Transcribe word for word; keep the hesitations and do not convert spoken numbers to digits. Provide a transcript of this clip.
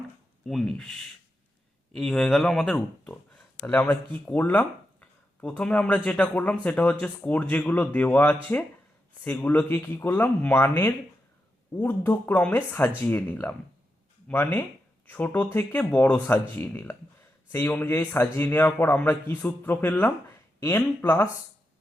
উনিশ। এই হয়ে গেল আমাদের উত্তর। তাহলে আমরা কি করলাম? প্রথমে আমরা যেটা করলাম সেটা হচ্ছে স্কোর যেগুলো দেওয়া আছে সেগুলোকে কি করলাম? মানের ঊর্ধ্বক্রমে সাজিয়ে নিলাম, মানে ছোট থেকে বড় সাজিয়ে নিলাম। সেই অনুযায়ী সাজিয়ে নেওয়ার পর আমরা কি সূত্র ফেললাম? N plus.